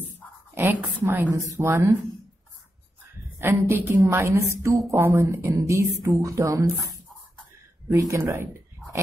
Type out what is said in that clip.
X minus 1, and taking minus 2 common in these two terms, we can write.